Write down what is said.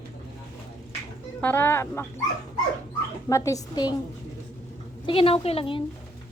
Para matesting. Sige na, okay lang yan.